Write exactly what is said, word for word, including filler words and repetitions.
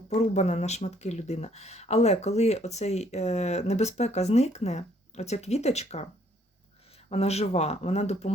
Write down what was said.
Порубана на шматки людина. Але коли оцей е, небезпека зникне, оця квіточка, вона жива, вона допоможе.